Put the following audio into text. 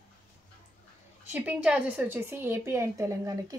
Shipping charges వచ్చేసి AP and తెలంగాణకి.